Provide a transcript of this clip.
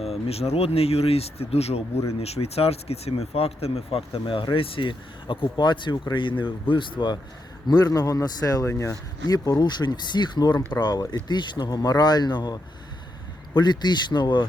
Міжнародні юристи дуже обурені швейцарські цими фактами, фактами агресії, окупації України, вбивства мирного населення і порушень всіх норм права етичного, морального, політичного.